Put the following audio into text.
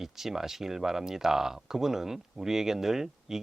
잊지 마시길 바랍니다. 그분은 우리에게 늘